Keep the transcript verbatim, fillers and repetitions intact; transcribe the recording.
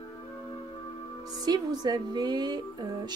Si vous avez euh,